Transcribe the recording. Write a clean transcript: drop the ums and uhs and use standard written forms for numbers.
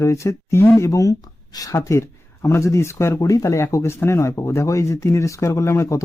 রয়েছে 3 এবং 7-এর আমরা যদি স্কোয়ার করি তাহলে একক স্থানে 9 পাবো। দেখো এই যে 3-এর স্কোয়ার করলে আমরা কত